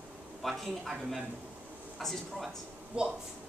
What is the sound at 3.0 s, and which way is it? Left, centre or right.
Speech, centre.